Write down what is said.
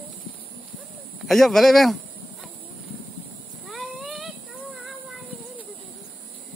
Ayo balik, Mel.